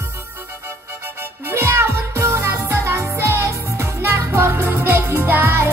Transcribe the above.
Vreau într-una să dansez în acorduri de chitară.